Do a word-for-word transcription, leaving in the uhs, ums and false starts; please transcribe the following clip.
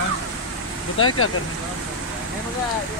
बताएं क्या करना है?